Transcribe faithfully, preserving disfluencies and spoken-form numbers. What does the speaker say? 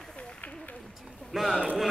まあ、あの。